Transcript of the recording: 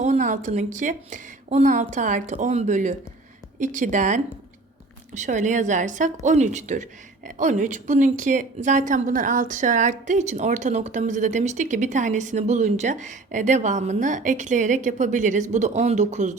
16'nınki 16 artı 10 bölü 2'den şöyle yazarsak 13'tür. 13. Bununki zaten bunlar 6'şer arttığı için orta noktamızı da demiştik ki bir tanesini bulunca devamını ekleyerek yapabiliriz. Bu da 19'dur.